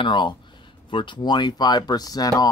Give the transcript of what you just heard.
General for 25% off.